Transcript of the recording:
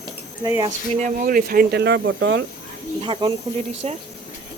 য়াছমিনে মোক ৰিফাইন তেলৰ বটল ঢাকন খুলি দিছে।